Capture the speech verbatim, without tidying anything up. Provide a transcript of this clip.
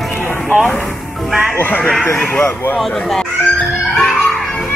All 와, 이게 뭐야, 뭐야. For the bag.